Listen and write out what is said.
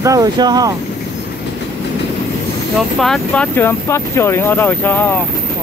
大尾桥号，有889 890二道尾桥号。